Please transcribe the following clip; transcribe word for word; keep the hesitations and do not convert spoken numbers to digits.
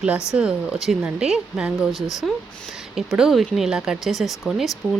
Glass వచ్చిందండి mango juice. ఇప్పుడు వీటిని ఇలా కట్ చేసేసుకొని స్పూన్.